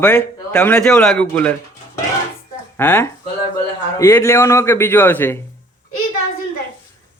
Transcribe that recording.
ભાઈ, તમને કેવું લાગ્યું કુલર? હે? કલર બલર હારો. એ જ લેવાનું હોય કે બીજું આવશે? ઈ તો સુંદર.